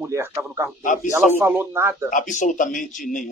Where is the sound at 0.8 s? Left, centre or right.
Left.